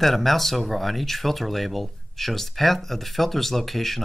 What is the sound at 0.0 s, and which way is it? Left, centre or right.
Speech, centre.